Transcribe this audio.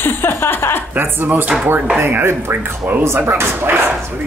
That's the most important thing. I didn't bring clothes. I brought spices. What are